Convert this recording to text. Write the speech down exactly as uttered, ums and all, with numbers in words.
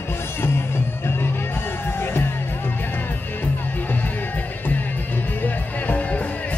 誰にも聞けない。